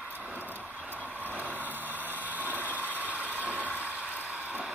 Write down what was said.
(no speech)